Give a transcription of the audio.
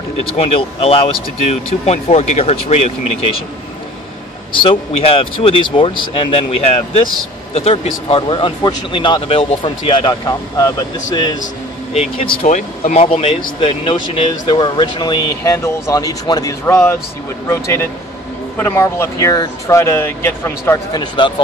It's going to allow us to do 2.4 gigahertz radio communication. So we have two of these boards, and then we have this, the third piece of hardware, unfortunately not available from TI.com, but this is a kid's toy, a marble maze. The notion is there were originally handles on each one of these rods. You would rotate it, put a marble up here, try to get from start to finish without falling.